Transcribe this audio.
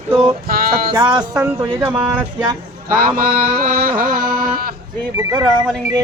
సత్యాస్సంతు యజమానస్య కామాః. శ్రీ బుగ్గరామలింగే.